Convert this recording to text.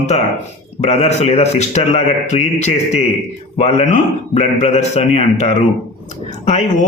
Brothers లేదా sister లాగా treat చేస్తే వాళ్ళను బ్లడ్ బ్రదర్స్ అని అంటారు. ఐ.